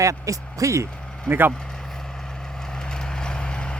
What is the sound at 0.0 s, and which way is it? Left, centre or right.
Speech, right.